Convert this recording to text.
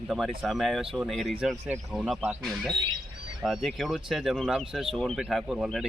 તમારી સામે આવ્યો છું અને એ રિઝલ્ટ છે ઘઉંના પાકની અંદર. જે ખેડૂત છે જેનું નામ છે સોહનભાઈ ઠાકોર, ઓલરેડી.